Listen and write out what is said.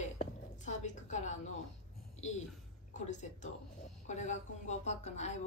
サービックカラーのいいコルセット、これが今後パックの相棒。